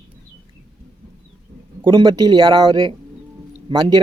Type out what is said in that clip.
குடும்பத்தில் யாராவது மந்திர